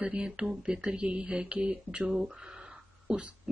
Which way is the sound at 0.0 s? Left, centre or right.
Right.